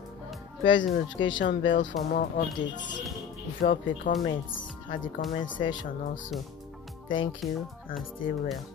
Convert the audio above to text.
Press the notification bell for more updates. Drop a comment at the comment section also. Thank you and stay well.